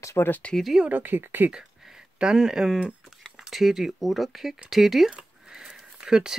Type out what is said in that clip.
War das Teddy oder Kick? Kick. Dann im Teddy oder Kick. Teddy. Für